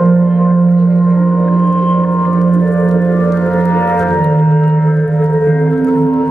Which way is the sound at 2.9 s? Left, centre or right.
Left.